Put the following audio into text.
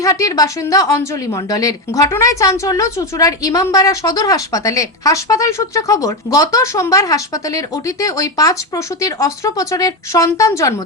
হাটির বাসিন্দা অঞ্জলি মণ্ডলের। ঘটনায় চাঞ্চল্য চুঁচুড়ার ইমামবাড়া সদর হাসপাতালে। হাসপাতাল সূত্রে খবর, গত সোমবার হাসপাতালের ওটিতে ওই 5 প্রসূতির অস্ত্রোপচারের সন্তান জন্ম।